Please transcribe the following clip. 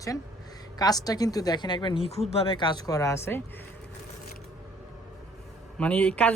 কাজটা কিন্তু দেখেন একবার নিখুঁতভাবে কাজ করা আছে, মানে এই কাজ।